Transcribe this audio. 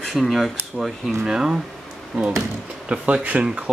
Deflection yoke's working now. Well, deflection